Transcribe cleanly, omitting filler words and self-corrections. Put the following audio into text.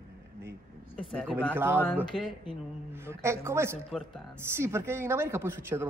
E sei nei comedy arrivato club. Anche in un locale molto importante. Sì, perché in America poi succedono